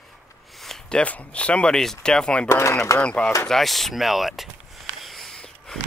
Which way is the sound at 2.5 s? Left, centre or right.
Left.